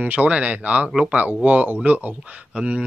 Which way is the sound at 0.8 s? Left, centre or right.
Centre.